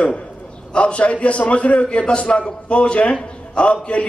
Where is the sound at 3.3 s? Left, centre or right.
Left.